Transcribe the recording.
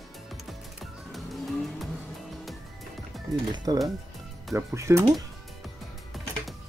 Y listo, vean. Ya pusimos.